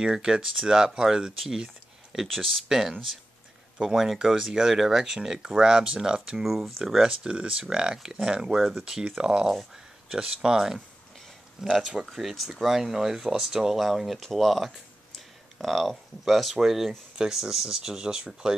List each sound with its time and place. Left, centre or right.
0.0 s speech: centre
2.2 s speech: centre
6.4 s speech: centre
6.8 s speech: centre
7.1 s speech: right
8.5 s speech: centre
8.8 s speech: centre
12.1 s speech: centre; by 18.5 s right